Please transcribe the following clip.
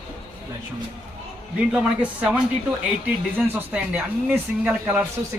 ఇలా చూడండి. దీంట్లో మనకి 70 to 80 designs వస్తాయండి. అన్ని సింగిల్ కలర్స్.